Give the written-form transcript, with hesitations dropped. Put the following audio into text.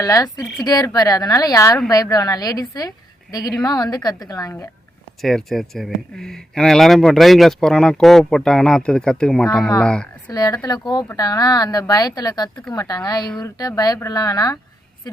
சிரிச்சுட்டே இருப்பார். அதனால யாரும் பயப்பட வேணாம். லேடிஸு தைரியமாக வந்து கற்றுக்கலாம் இங்கே. சரி சரி சரி. ஏன்னா எல்லாரும் இப்போ டிரைவிங் கிளாஸ் போகிறாங்கன்னா கோவப்பட்டாங்கன்னா அடுத்தது கற்றுக்க மாட்டாங்கல்ல. சில இடத்துல கோவப்பட்டாங்கன்னா அந்த பயத்தில் கற்றுக்க மாட்டாங்க. இவர்கிட்ட பயப்படலாம் வேணாம்.